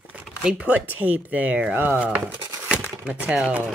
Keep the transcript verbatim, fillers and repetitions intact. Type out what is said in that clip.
They put tape there. Oh, Mattel.